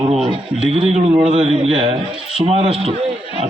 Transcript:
ಅವರು ಡಿಗ್ರಿಗಳು ನೋಡಿದ್ರೆ ನಿಮಗೆ ಸುಮಾರಷ್ಟು.